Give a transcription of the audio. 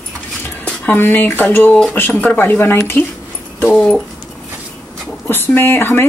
हमने कल जो शंकरपाली बनाई थी तो उसमें हमें